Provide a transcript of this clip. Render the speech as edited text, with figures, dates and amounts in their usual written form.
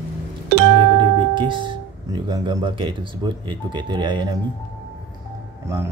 Daripada big case menunjukkan gambar karakter tersebut, iaitu karakter Rei Ayanami. Memang.